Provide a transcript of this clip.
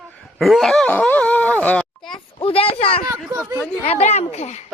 Teraz uderza na bramkę.